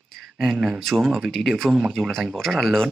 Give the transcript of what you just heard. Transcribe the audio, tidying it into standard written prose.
Nên là xuống ở vị trí địa phương mặc dù là thành phố rất là lớn.